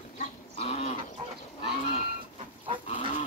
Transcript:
(no speech)